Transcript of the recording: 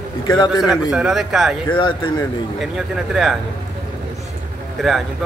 ¿Y qué edad tiene el niño? De calle. ¿Qué edad tiene el niño? El niño tiene 3 años. 3 años.